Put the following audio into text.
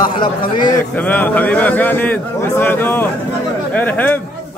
أحلى بخميس. تمام حبيبي يا خالد، يسعدوه. ارحب.